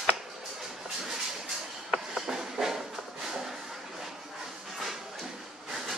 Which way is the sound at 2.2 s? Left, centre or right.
Centre.